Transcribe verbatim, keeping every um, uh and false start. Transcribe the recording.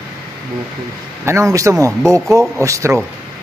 Buko. Anong gusto mo? Buko o straw?